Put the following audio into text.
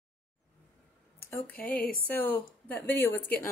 Okay, so that video was getting a